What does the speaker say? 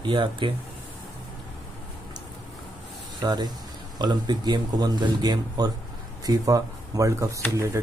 ये आपके सारे Olympic game, Commonwealth game और FIFA world cup से रिलेटेड।